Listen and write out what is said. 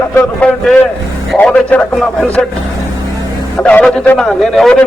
రూపాయి ఉంటే పావులు ఇచ్చే రకం నా మైండ్ సెట్. అంటే ఆలోచించన్నా, నేను ఎవరిని.